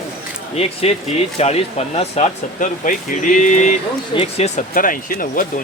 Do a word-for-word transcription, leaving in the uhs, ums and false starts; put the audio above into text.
एकशे तीस, चाळीस, पन्नास, साठ, सत्तर रुपये खिडी. एकशे सत्तर, ऐंशी, नव्वद, दोन.